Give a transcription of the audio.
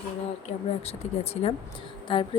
আর কি আমরা একসাথে গেছিলাম। তারপরে।